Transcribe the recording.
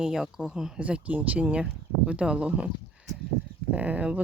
Ніякого закінчення вдалого.